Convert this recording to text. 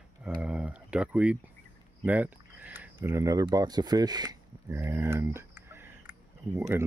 Duckweed net, then another box of fish, and it